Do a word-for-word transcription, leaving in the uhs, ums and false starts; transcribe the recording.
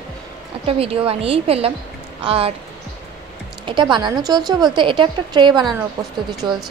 একটা ভিডিও বানিয়েই ফেললাম। আর এটা বানানো চলছে বলতে এটা একটা ট্রে বানানোর প্রস্তুতি চলছে।